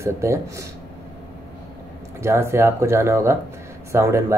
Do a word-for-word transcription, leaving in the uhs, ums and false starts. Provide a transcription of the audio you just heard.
सकते हैं, जहाँ से आपको जाना होगा साउंड एंड।